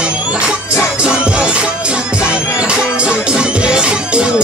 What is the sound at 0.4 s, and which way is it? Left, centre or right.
Music, centre.